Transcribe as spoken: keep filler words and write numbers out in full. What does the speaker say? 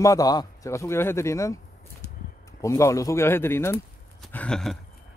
마다 제가 소개를 해드리는, 봄, 가을로 소개를 해드리는.